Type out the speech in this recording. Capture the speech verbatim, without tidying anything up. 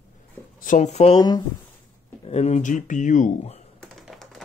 Some foam and a G P U.